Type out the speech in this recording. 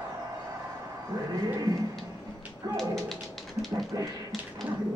Ready? Go!